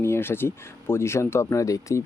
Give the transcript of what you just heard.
নিয়ে এসেছি। পজিশন তো আপনারা দেখতেই।